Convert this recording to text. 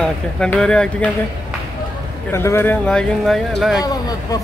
Okay, രണ്ടുപേരും acting ഒക്കെ, രണ്ടുപേരും നായികയും നായിക എല്ലാം.